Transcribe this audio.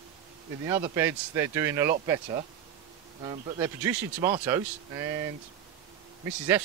In the other beds they're doing a lot better, but they're producing tomatoes, and Mrs. F.